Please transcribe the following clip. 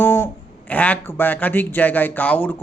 এক বা একাধিক জায়গায় কাউর।